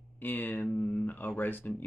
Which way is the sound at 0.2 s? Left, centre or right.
Left.